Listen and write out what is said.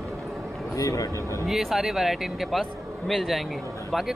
ये सारी वैरायटी इनके पास मिल जाएंगी। बाकी।